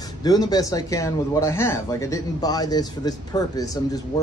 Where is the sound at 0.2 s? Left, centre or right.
Centre.